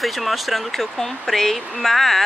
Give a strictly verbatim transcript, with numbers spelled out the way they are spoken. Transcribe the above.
Vídeo mostrando o que eu comprei, mas